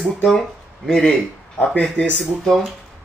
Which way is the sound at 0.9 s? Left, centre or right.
Centre.